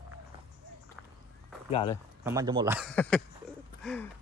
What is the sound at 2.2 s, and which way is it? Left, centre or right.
Speech, centre.